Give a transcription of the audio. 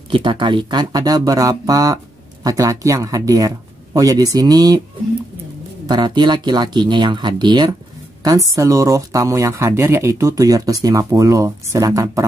Kita kalikan ada berapa laki-laki yang hadir. Oh ya, di sini berarti laki-lakinya yang hadir, kan seluruh tamu yang hadir yaitu 750, sedangkan.